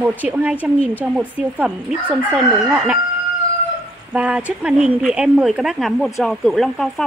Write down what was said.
1.200.000 cho một siêu phẩm mít Xuân Sơn nối ngọn ạ. Và trước màn hình thì em mời các bác ngắm một giò Cửu Long Cao Phong.